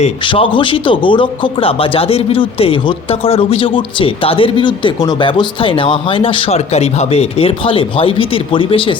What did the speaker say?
স্বঘোষিত গৌরক্ষকরা বা যাদের বিরুদ্ধে এই হত্যা করার অভিযোগ উঠছে তাদের বিরুদ্ধে কোনো ব্যবস্থাই নেওয়া হয় না সরকারিভাবে। এর ফলে ভয়ভীতির পরিবেশে।